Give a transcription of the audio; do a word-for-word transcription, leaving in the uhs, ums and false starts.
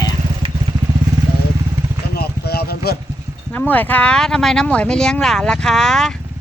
ไปข้างนอกไปเอาแพมเพิร์ส น้ำหมวยคะทำไมน้ำหมวยไม่เลี้ยงหลานล่ะคะ